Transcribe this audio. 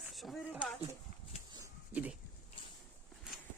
Виривати. Іди.